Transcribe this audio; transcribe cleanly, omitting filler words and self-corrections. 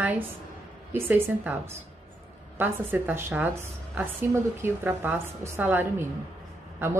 R$ 1.000,06. Passa a ser taxados acima do que ultrapassa o salário mínimo. A